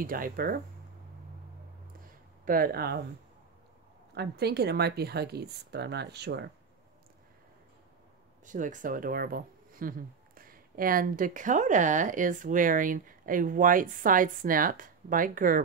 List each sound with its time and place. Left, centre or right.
0.0 s speech: right
2.4 s speech: right
4.1 s speech: right
8.5 s speech: right